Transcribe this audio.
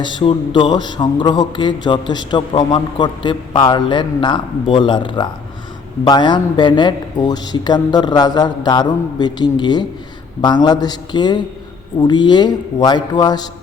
শেষোর্ধ্ব সংগ্রহকে যথেষ্ট প্রমাণ করতে পারলেন না বোলাররা। ব্রায়ান বেনেট ও সিকান্দর রাজার দারুণ ব্যাটিংয়ে বাংলাদেশকে উড়িয়ে হোয়াইটওয়াশ।